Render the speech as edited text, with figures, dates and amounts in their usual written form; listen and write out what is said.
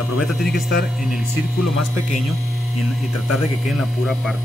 La probeta tiene que estar en el círculo más pequeño y tratar de que quede en la pura parte.